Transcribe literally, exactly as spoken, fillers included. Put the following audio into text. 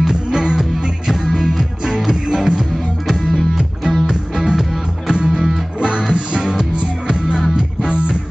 And they call me M T V. Wanna shoot you my people.